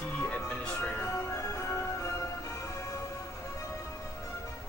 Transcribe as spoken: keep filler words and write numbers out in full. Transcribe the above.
Administrator.